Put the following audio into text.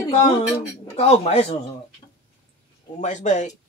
Kaog mais. So. Mais ba?